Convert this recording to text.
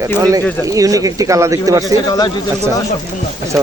অনেক ইউনিক একটি কালার দেখতে পাচ্ছি। কালার ডিজাইনগুলো। আচ্ছা।